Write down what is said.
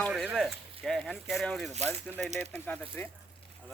ಅವ್ರಿ ಇದು ಹೆಣ್ ಕೆರೆ ಅವ್ರಿ ಇದು ಬಾಜುದಿಂದ ಇಲ್ಲೇ ಇತ್ತಂಗೆ ಕಾಣ್ತೈತ್ರಿ.